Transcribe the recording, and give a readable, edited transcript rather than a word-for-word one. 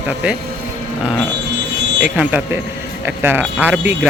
এখানটাতে একটা আরবি।